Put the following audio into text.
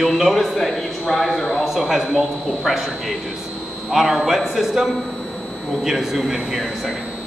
You'll notice that each riser also has multiple pressure gauges. On our wet system, we'll get a zoom in here in a second.